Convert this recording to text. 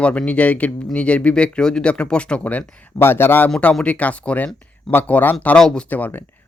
পারবেন, নিজের বিবেকরেও যদি আপনি প্রশ্ন করেন বা যারা মোটামুটি কাজ করেন বা করান তারাও বুঝতে পারবেন।